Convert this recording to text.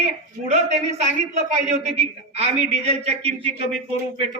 पुढं त्यांनी सांगितलं पाहिजे होतं की आम्ही डिझेलच्या किमती कमी करू, पेट्रोल.